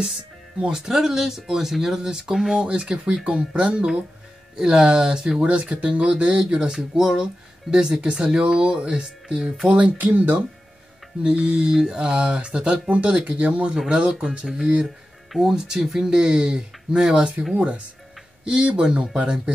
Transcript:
Es mostrarles o enseñarles cómo es que fui comprando las figuras que tengo de Jurassic World desde que salió Fallen Kingdom y hasta tal punto de que ya hemos logrado conseguir un sinfín de nuevas figuras. Y bueno, para empezar.